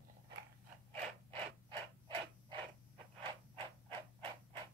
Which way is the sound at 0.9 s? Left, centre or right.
Right.